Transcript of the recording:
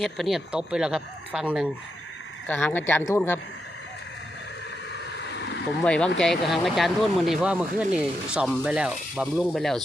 ฮ็ดพะเนียดตบไปแล้วครับฟังหนึ่ง กระหังอาจารย์ทุ่นครับ ผมไว้วางใจกระหังอาจารย์ทุ่นมื้อนี้เพราะว่าเมื่อคืนนี่ซ่อมไปแล้วบำรุงไปแล้ว